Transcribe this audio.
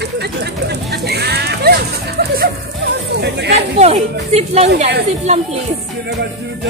Bad boy, sit lang dyan. Sit lang, please.